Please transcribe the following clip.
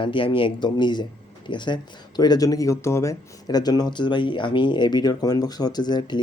আমি একদম নিজে, ঠিক আছে। তো এটার জন্য কী করতে হবে? এটার জন্য হচ্ছে যে ভাই আমি এই ভিডিওর কমেন্ট বক্সে হচ্ছে যে।